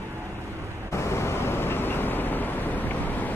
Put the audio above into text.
(no speech)